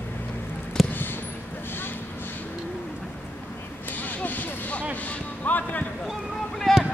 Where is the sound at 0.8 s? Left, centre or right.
Centre.